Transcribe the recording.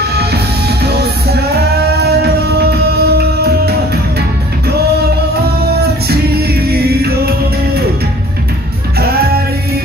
土佐のこの地の。